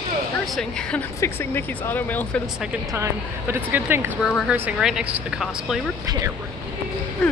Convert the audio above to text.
Rehearsing, and I'm fixing Nikki's automail for the second time, but it's a good thing because we're rehearsing right next to the cosplay repair room.